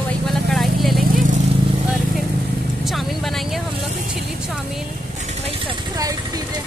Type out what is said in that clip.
वही वाला कढ़ाई ले लेंगे और फिर चाउमीन बनाएंगे हम लोग, चिली चाउमीन वही सब फ्राइड चीज़ें।